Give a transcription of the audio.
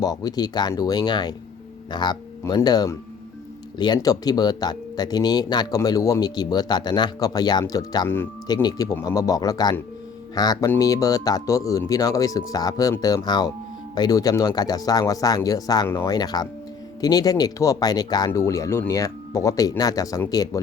บอกวิธีการดูง่ายๆ นะครับ เหมือนเดิม เหรียญจบที่เบอร์ตัด แต่ทีนี้นาดก็ไม่รู้ว่ามีกี่เบอร์ตัดนะ ก็พยายามจดจำเทคนิคที่ผมเอามาบอกแล้วกัน หากมันมีเบอร์ตัดตัวอื่น พี่น้องก็ไปศึกษาเพิ่มเติมเอา ไปดูจำนวนการจัดสร้างว่าสร้างเยอะสร้างน้อยนะครับ ทีนี้เทคนิคทั่วไปในการดูเหรียญรุ่นนี้ปกติน่าจะสังเกตบน